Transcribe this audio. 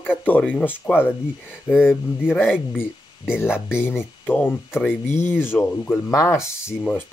Giocatore di una squadra di rugby della Benetton Treviso, dunque il massimo.